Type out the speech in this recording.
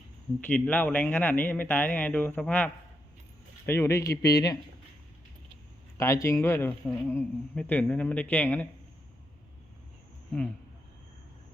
กินเหล้าแรงขนาดนี้ไม่ตายได้ไงดูสภาพ จะอยู่ได้กี่ปีเนี่ย ตายจริงด้วยดูไม่ตื่นด้วยนะไม่ได้แกล้งนะเนี่ย